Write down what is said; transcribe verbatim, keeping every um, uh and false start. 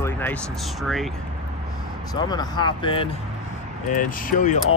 Really nice and straight. So I'm gonna hop in and show you all.